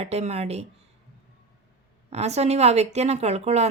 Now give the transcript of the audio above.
ಮಾಡಿ. ಸೊ ನೀವು ಆ ವ್ಯಕ್ತಿಯನ್ನು ಕಳ್ಕೊಳ್ಳೋ.